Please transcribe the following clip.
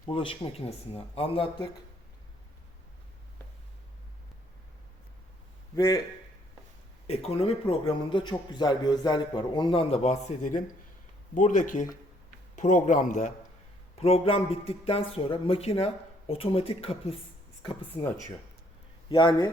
Bulaşık makinesini anlattık. Ve ekonomi programında çok güzel bir özellik var. Ondan da bahsedelim. Buradaki programda program bittikten sonra makine otomatik kapısını açıyor. Yani